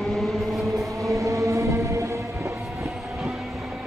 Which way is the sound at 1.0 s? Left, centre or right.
Right.